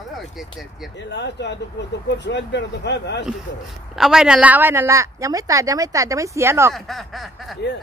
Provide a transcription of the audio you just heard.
Έλα, άστο, να το κόψω άλλη μέρα το φάμε, άστο τώρα. เอาไว้นั่นละ เอาไว้นั่นละ ยังไม่ตัด ยังไม่ตัด ยังไม่เสียหรอก